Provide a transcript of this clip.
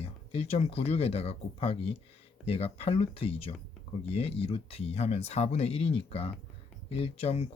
1.96에다가 곱하기 얘가 8루트 2죠. 거기에 2루트 2 하면 4분의 1이니까 1.9.